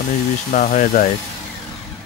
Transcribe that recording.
19-20 না হয়ে যায়।